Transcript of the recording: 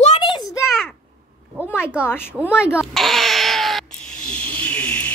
What is that? Oh my gosh. Oh my gosh.